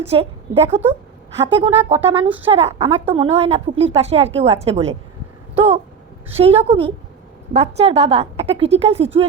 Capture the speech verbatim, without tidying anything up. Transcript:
বলছে, দেখো তো, হাতে গোনা কটা মানুষ ছাড়া আমার তো মনে হয় না ফুকলির পাশে আর কেউ আছে বলে। তো সেই রকমই বাচ্চার বাবা একটা ক্রিটিক্যাল সিচুয়েশন।